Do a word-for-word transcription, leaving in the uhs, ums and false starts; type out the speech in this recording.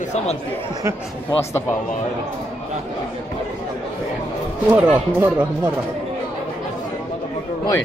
Saman tien. Vastapalloa edes. Moro, moro, moro. Moi.